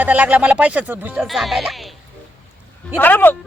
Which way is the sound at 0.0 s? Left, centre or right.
Right.